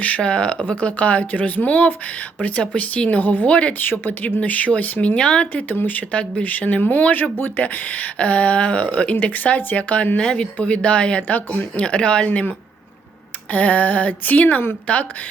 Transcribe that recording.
Викликають розмов, про це постійно говорять, що потрібно щось міняти, тому що так більше не може бути. Індексація, яка не відповідає, так, реальним цінам, так.